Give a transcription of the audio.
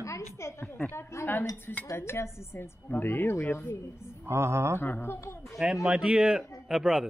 And here we have. And my dear brothers.